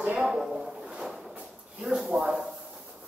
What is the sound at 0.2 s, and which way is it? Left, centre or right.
Speech, centre.